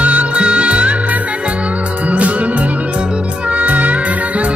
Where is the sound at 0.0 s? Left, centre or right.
Right.